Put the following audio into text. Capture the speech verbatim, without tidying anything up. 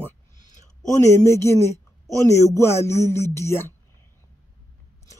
Ọ na-eme gịnị? Ọ na-egwu ala ili di ya.